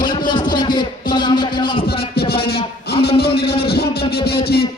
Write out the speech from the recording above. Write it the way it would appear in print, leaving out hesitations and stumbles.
এত আস্থা রাখে, তাহলে আমরা কেন আস্থা রাখতে পারি না? আমরা নন্দীগ্রামের সন্তানকে পেয়েছি।